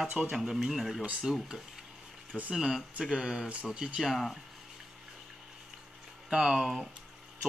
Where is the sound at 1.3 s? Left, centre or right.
Centre.